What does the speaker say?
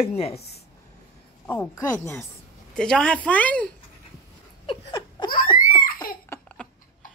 Goodness. Oh, goodness. Did y'all have fun?